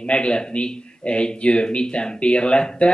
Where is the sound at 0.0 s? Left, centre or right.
Left.